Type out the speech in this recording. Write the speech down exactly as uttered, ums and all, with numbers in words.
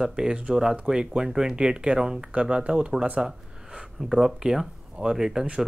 Pace जो रात को एक one twenty eight के अराउंड कर रहा था वो थोड़ा सा ड्रॉप किया और रिटर्न शुरू।